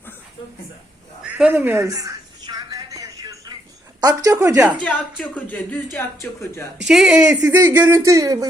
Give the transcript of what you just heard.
Çok güzel. Tanımıyoruz. Şu an nerede yaşıyorsunuz? Akçakoca. Düzce Akçakoca, Düzce Akçakoca. Şey size görüntü.